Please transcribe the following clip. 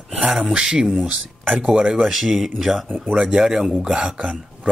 Mwaramushimuse, ariko barabibashinja, urajya hariya ngo ugahakana.